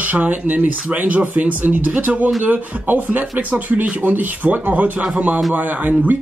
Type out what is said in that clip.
Erscheint nämlich Stranger Things in die dritte Runde auf Netflix natürlich und ich wollte mal heute einfach mal einen